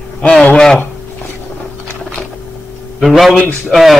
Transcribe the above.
Oh, well. The Rolling...